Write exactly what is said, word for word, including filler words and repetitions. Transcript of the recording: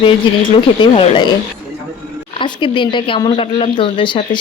জিনিসগুলো খেতেই ভালো লাগে। আজকের দিনটা কেমন কাটালাম তোমাদের সাথে।